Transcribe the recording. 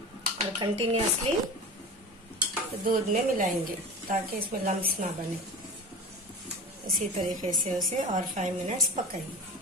और कंटिन्यूअसली दूध में मिलाएंगे ताकि इसमें लम्स ना बने। इसी तरीके से उसे और 5 मिनट्स पकाइए।